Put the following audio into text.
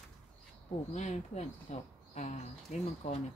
ปลูกง่ายเพื่อนดอก ลิ้นมังกรเนี่ย